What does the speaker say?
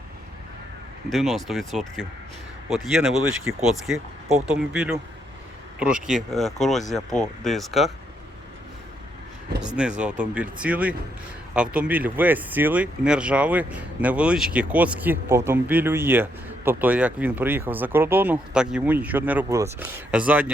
90%. От є невеличкі коцки по автомобілю. Трошки корозія по дисках. Знизу автомобіль цілий. Автомобіль весь цілий, не ржавий, невеличкі коцки по автомобілю є. Тобто, як він приїхав за кордону, так йому нічого не робилось. Задня